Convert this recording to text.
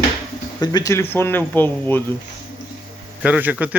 Хоч би телефон не впав у воду. Коротше, коти.